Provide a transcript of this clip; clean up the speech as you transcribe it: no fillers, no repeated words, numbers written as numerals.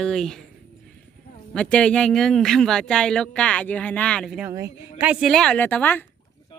เลย มาเจอยายงึง บ่าวใจลกกะอยู่ไฮ่นานี่พี่น้องเอ้ย ใกล้สิแล้วแล้วแต่ว่า